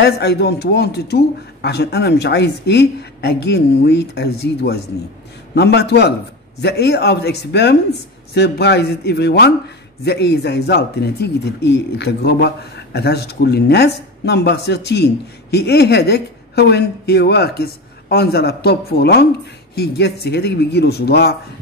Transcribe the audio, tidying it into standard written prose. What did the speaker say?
As I don't want to، عشان أنا مش عايز إيه؟ Gain weight، أزيد وزني. Number 12، the A of the experiments surprised everyone. The A the result، نتيجة الايه؟ التجربة أدهشت كل الناس. Number 13، he a headache when he works on the laptop for long. He gets headache، بيجيله صداع.